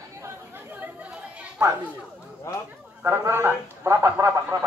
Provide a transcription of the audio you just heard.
Mas. Karang Taruna, merapat, merapat, merapat.